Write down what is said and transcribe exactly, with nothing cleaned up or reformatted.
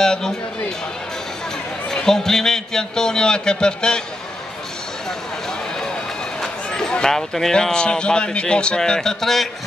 Complimenti Antonio anche per te. Bravo Tonino, San Giovanni col settantatré.